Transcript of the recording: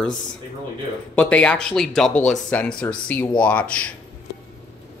They really do. But they actually double as sensors. See, watch.